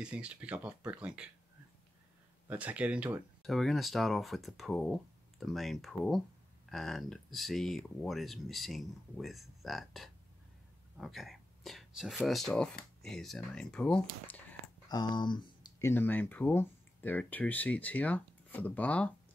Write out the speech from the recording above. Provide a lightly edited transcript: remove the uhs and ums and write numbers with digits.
Things to pick up off Bricklink. Let's get into it. So we're going to start off with the pool, the main pool, and see what is missing with that. Okay, so first off, here's the main pool. In the main pool, there are two seats here for the bar.